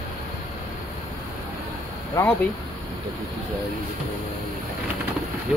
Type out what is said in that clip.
Ora ngopi? Untuk itu saya ini.